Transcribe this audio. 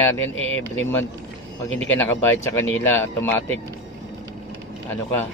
Yan eh, every month pag hindi ka nakabayad sa kanila, automatic ano ka.